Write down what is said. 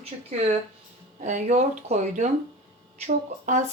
Çünkü yoğurt koydum. Çok az.